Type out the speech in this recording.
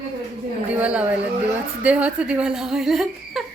दिवा लावायला, देवाचा दिवा लावायला.